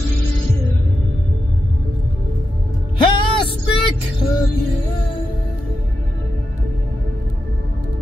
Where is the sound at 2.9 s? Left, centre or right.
Left.